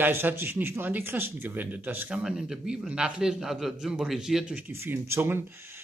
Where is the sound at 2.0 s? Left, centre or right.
Centre.